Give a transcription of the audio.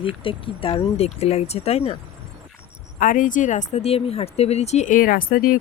দিকটা কি দারুণ দেখতে লাগছে, তাই না? আর এই যে রাস্তা দিয়ে আমি হাঁটতে বেরিয়েছি, এই রাস্তা দিয়ে।